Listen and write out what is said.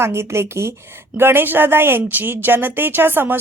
सांगितले की गणेशदादा यांची जनतेच्या समस्या.